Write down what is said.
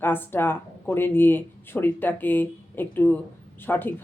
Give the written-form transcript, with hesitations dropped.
কাজটা করে নিয়ে শরীরটাকে একটু সঠিক।